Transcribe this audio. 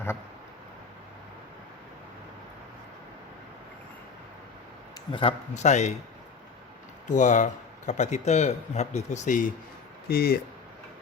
นะครับ ผมใส่ ตัว capacitor นะครับหรือตัว C ที่